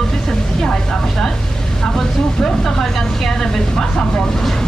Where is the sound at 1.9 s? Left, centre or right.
Centre.